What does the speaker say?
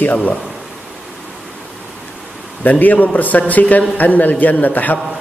Allah. Dan dia mempersaksikan annal jannata haq.